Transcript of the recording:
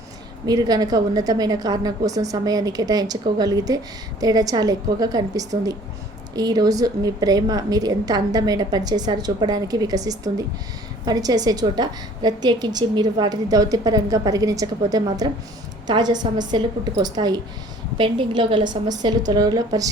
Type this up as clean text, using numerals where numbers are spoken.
మీరు గనక ఉన్నతమైన కారణం కోసం సమయాన్ని కేటాయించుకోగలిగితే తేడా చాలా ఎక్కువగా కనిపిస్తుంది. ఈరోజు మీ ప్రేమ మీరు ఎంత అందమైన పనిచేశారో చూపడానికి వికసిస్తుంది. పనిచేసే చోట ప్రత్యేకించి మీరు వాటిని దౌత్యపరంగా పరిగణించకపోతే మాత్రం తాజా సమస్యలు పుట్టుకొస్తాయి. పెండింగ్లో గల సమస్యలు త్వరలో.